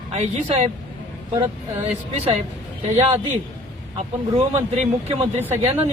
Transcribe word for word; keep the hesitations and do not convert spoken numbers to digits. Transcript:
I जी साहेब, परत S P साहेब, त्याच्या आधी आपण गृहमंत्री, मुख्यमंत्री सगळ्यांना.